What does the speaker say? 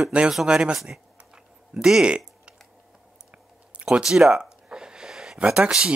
な予想がありますね。で、こちら。私、